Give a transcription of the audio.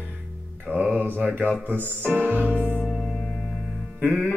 'Cause I got the South.